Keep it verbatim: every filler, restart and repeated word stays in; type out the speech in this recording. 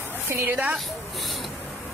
Can you do that?